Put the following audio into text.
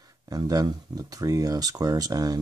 And then the three squares, and